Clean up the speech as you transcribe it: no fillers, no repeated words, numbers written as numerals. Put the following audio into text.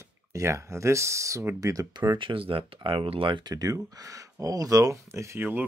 Yeah, this would be the purchase that I would like to do. Although, if you look